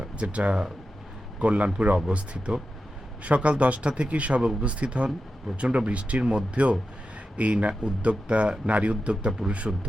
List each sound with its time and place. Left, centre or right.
0.0 s speech: right